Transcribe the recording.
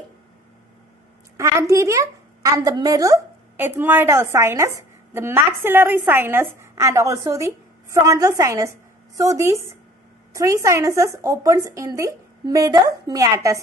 Anterior and the middle ethmoidal sinus, the maxillary sinus and also the frontal sinus. So these three sinuses opens in the middle meatus.